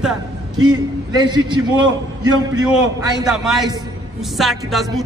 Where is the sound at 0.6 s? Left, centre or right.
Centre.